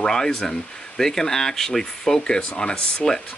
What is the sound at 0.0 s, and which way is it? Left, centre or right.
Speech, centre.